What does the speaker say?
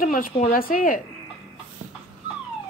Much more. That's it.